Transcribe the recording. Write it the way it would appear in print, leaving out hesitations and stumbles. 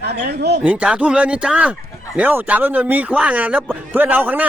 นินจาทุ่มเลยนินจาเร็วจับแล้วเนี่ยมีขว้างอ่ะแล้วเพื่อนเราข้างหน้า